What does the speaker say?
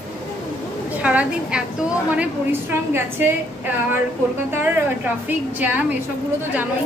সারাদিন এত মানে পরিশ্রম গেছে, আর কলকাতার ট্রাফিক জ্যাম এসবগুলো তো জানোই।